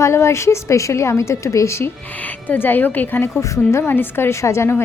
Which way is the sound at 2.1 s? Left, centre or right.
Left.